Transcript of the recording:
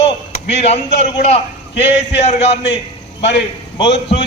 మీరందరూ కూడా కేసీఆర్ గారిని మరి.